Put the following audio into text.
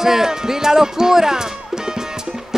Villa Locura.